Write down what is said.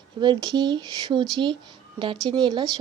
এবার ঘি, সুজি, দারচিনি, এলাচ।